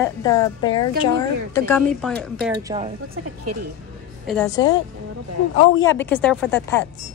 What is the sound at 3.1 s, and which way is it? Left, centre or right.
Speech, right.